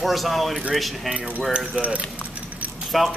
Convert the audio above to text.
Horizontal integration hangar where the Falcon.